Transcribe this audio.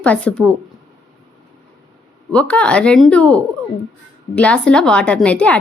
పసుపు, ఒక 2 గ్లాసుల వాటర్ని అయితే యాడ్.